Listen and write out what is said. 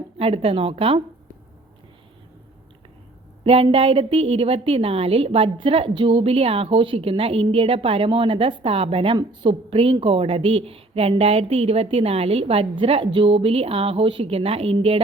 അടുത്ത നോക്കാം. 2024-ൽ വജ്ര ജൂബിലി ആഘോഷിക്കുന്ന ഇന്ത്യയുടെ പരമോന്നത സ്ഥാപനം സുപ്രീം കോടതി. 2024-ൽ വജ്ര ജൂബിലി ആഘോഷിക്കുന്ന ഇന്ത്യയുടെ